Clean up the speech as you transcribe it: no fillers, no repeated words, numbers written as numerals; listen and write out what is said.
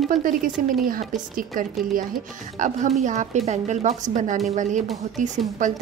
Simple तरीके से मैंने यहाँ पे स्टिक करके लिया है। अब हम यहाँ पे बैंगल बॉक्स बनाने वाले हैं बहुत ही सिंपल।